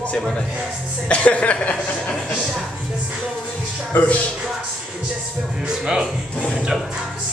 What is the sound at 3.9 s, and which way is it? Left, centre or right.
Speech, left.